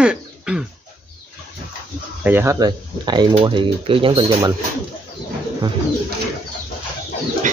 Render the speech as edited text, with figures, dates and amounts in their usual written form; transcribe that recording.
Bây giờ hết rồi, ai mua thì cứ nhắn tin cho mình.